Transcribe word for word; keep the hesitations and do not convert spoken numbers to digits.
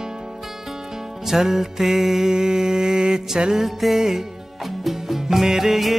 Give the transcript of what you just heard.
चलते चलते मेरे ये।